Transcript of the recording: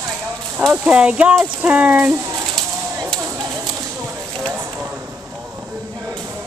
Okay, guys' turn.